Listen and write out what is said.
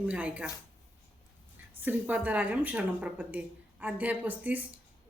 तुम्ही ऐका. श्रीपादराजम शरणं प्रपद्ये. अध्याय 35.